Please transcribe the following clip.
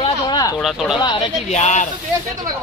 थोड़ा थोड़ा। थोड़ा। अरे यार।